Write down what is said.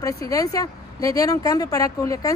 Presidencia le dieron cambio para Culiacán.